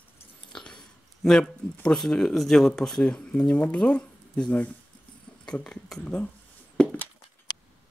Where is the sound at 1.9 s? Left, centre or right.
Centre.